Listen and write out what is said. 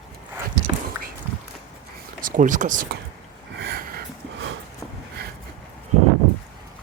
Скользко, сука.